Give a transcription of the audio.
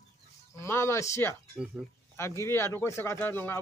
Mama Siya. A giri a dogo sagata no ŋa.